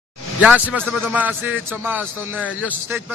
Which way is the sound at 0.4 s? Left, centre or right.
Centre.